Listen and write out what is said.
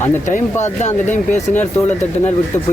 அந்த டைம் பார்த்து அந்த டைம் பேசினார், தோளை தட்டினார், விட்டு.